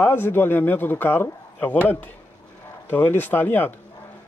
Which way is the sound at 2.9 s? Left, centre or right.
Left.